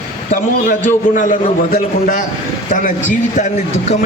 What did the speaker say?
తమో రజో గుణాలను వదలకుండా తన జీవితాన్ని దుఃఖమయ.